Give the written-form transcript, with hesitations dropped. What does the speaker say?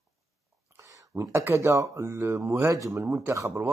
وين أكد المهاجم المنتخب.